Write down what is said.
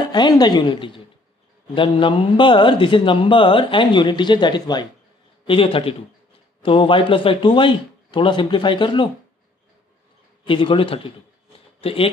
And the unit digit, the number, this is number and unit digit, that is y is 32। तो y plus y 2y, थोड़ा simplify कर लो, is equal to 32। तो एक।